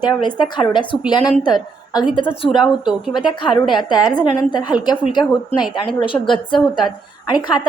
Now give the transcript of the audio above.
त्यावेळेस त्या खारोड्या सुकल्यानंतर अगदी त्याचा चुरा होतो किंवा त्या खारोड्या तयार झाल्यानंतर हलक्या फुलक्या होत नाहीत आणि थोड्याशा गच्च होतात आणि खाता.